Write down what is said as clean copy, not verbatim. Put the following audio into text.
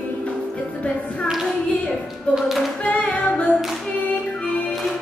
It's the best time of year for the family.